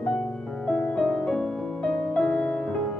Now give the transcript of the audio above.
(no speech)